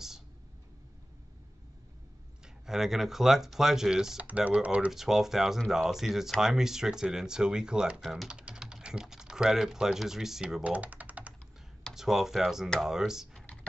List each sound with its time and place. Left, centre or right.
2.4 s speech: centre
4.2 s speech: centre
4.9 s speech: centre
8.0 s speech: centre
8.3 s speech: centre
10.6 s typing: centre
11.9 s speech: centre